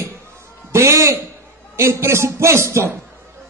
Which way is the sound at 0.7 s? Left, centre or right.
Right.